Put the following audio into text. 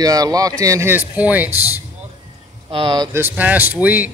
Locked in his points this past week.